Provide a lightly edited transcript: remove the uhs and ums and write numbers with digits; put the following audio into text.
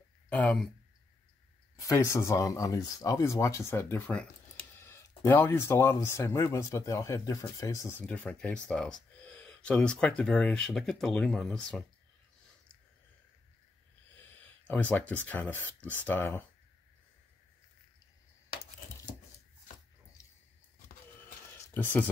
Faces on these. All these watches had different, they all used a lot of the same movements, but they all had different faces and different case styles. So there's quite the variation. Look at the lume on this one. I always like this kind of style. This is